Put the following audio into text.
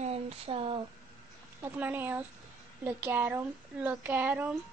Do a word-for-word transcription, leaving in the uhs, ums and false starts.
And so, look at my nails. Look at 'em. Look at 'em.